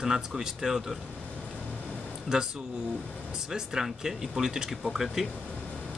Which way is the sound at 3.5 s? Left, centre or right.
Centre.